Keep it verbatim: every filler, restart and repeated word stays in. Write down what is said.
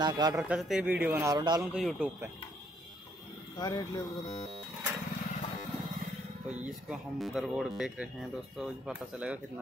ना काट रहा चाचा, तेरी वीडियो बना रहा हूँ, डालूँ तो यूट्यूब पे। क्या रेट ले? तो इसको हम मदरबोर्ड देख रहे हैं दोस्तों, ये पता चलेगा कितना।